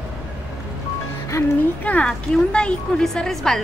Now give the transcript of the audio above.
Amiga, ¿qué onda ahí con esa resbalón?